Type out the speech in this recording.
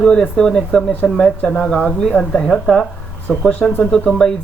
Your SA 1 examination maths ಚೆನ್ನಾಗಿ ಆಗಲಿ ಅಂತ ಹೇಳ್ತಾ, ಸೊ ಕ್ವಶನ್ಸ್ ಅಂತೂ ತುಂಬ ಈಸಿ.